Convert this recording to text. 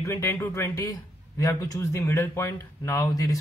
Between 10 to 20 we have to choose the middle point. Now the